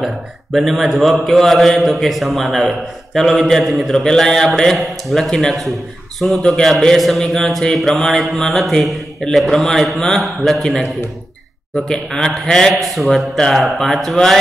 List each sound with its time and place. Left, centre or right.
0.0 s mantra: centre
5.5 s a man's voice: centre
6.4 s mantra: centre
11.7 s a man's voice: centre
12.7 s mantra: centre